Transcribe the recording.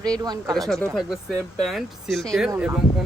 Red wine colour. এটার সাথেও থাকবে সেম প্যান্ট সিল্কের এবং।